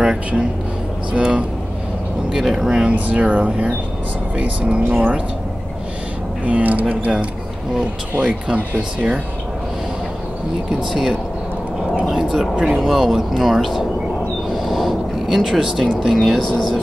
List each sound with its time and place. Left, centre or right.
0.0 s a sound: centre
1.1 s speech: right
2.3 s speech: centre
2.9 s speech: right
6.4 s speech: right
8.2 s speech: right
10.9 s speech: centre